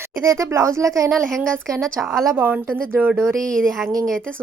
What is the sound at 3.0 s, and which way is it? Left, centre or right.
Speech, right.